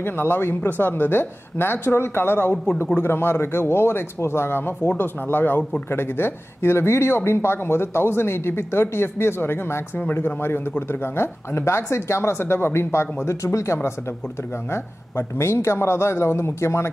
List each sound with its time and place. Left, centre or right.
0.0 s speech: left
13.4 s speech: left